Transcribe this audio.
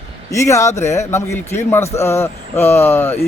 ಹೀಗೆ ಆದರೆ ನಮ್ಗೆ ಇಲ್ಲಿ ಕ್ಲೀನ್ ಮಾಡಿಸ್.